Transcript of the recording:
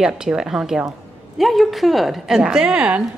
Up to it, huh, Gail? Yeah, you could. And then